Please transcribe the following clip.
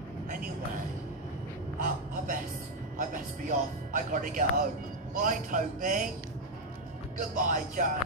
Anyway, I best be off. I gotta get home. Bye, Toby. Goodbye, John.